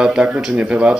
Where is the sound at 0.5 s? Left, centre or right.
Centre.